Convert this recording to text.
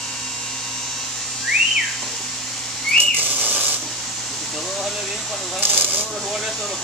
Si todo sale bien cuando salga todo igual esto lo.